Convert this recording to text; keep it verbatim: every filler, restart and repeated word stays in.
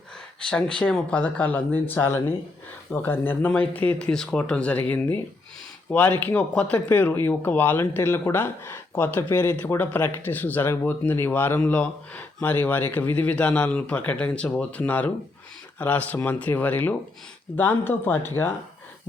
సంక్షేమ పథకాలు అందించాలని ఒక నిర్ణయం అయితే తీసుకోవటం జరిగింది. వారికి ఇంకో కొత్త పేరు, ఈ ఒక్క వాలంటీర్లు కూడా కొత్త పేరు అయితే కూడా ప్రకటించడం జరగబోతుంది. ఈ వారంలో మరి వారి యొక్క విధి విధానాలను ప్రకటించబోతున్నారు రాష్ట్ర మంత్రివర్యులు. దాంతోపాటుగా.